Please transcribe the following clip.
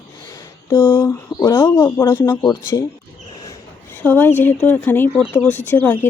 তো ওরাও পড়াশোনা করছে। সবাই যেহেতু এখানেই পড়তে বসেছে, বাকি।